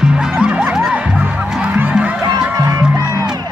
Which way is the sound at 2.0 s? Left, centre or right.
Right.